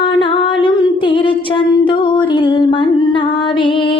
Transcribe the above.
ஆனாலும் திருச்செந்தூரில் மன்னாவே.